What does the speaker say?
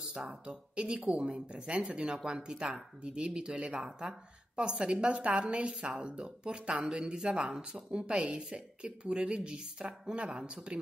Stato e di come, in presenza di una quantità di debito elevata, possa ribaltarne il saldo, portando in disavanzo un paese che pure registra un avanzo primario.